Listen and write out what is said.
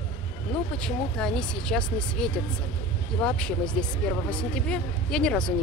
Но почему-то они сейчас не светятся. И вообще мы здесь с 1 сентября, я ни разу не